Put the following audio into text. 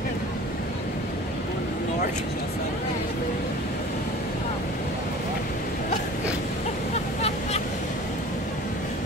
No norte já sabe.